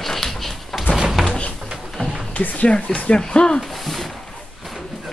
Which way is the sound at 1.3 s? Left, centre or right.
Left.